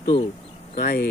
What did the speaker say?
तो काय?